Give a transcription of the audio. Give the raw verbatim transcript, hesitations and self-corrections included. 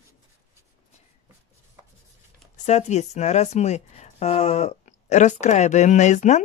Соответственно, раз мы э, раскраиваем наизнанку,